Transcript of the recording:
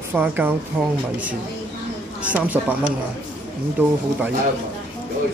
花膠湯米線38蚊啊，咁都好抵。